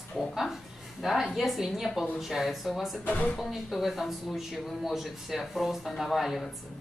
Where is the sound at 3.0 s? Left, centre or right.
Left.